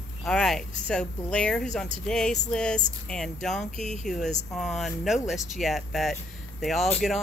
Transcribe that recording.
All right, so Blair, who's on today's list, and Donkey, who is on no list yet, but they all get on.